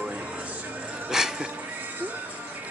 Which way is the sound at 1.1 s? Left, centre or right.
Centre.